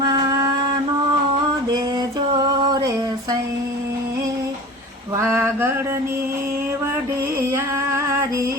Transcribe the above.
માનો દેજો રે સૈ વાગડની વઢિયારી.